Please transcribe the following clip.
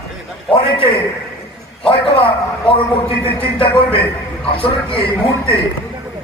অনেকে হয়তোবা পরবর্তীতে চিন্তা করবে, আসলে কি এই মুহূর্তে।